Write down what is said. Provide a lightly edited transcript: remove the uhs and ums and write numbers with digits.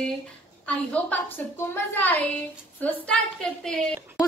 I hope आप सबको मजा आए। सो स्टार्ट करते हैं।